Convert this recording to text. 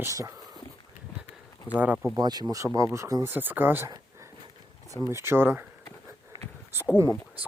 Зараз побачимо, що бабушка на це скаже. Це ми вчора з кумом. З